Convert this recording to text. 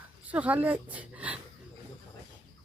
সকালে আইছে।